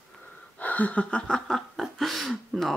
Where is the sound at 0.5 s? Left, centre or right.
Centre.